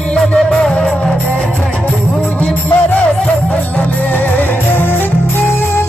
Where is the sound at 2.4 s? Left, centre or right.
Left.